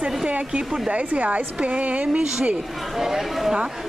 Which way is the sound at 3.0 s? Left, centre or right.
Centre.